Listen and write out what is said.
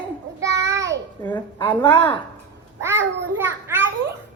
ได้ เอออ่านว่า ว่าหุ่นหัน